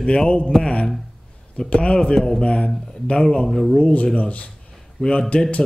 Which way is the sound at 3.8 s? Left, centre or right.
Left.